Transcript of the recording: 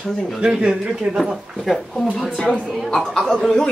천생 연예인. 이렇게 해다가 그냥 한번 박 찍었어. 아까 그럼 형.